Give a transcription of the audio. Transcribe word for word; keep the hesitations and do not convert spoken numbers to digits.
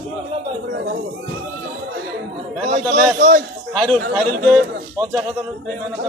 Man of the match Khairul, খায়রুলকে পঞ্চাশ হাজার। Man of the.